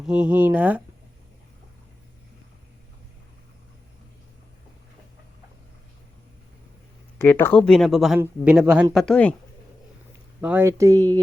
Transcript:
Hihina. Kita ko binabahan pa to eh. Baka ito'y.